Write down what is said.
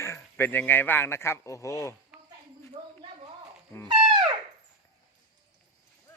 เป็นยังไงบ้างนะครับ โอ้โห